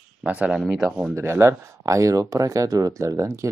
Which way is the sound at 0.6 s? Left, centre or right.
Centre.